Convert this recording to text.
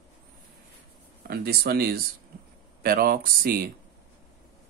And this one is peroxy.